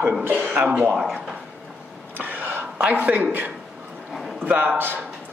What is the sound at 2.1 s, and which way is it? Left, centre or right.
Whispering, right.